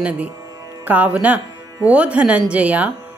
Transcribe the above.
కావున ఓ ధనంజయ,